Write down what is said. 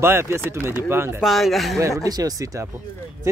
Baya pia sisi tumejipanga. Panga. Wewe rudisha hiyo sita hapo.